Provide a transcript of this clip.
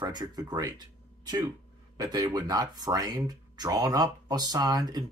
Frederick the Great. 2. That they were not framed, drawn up, or signed in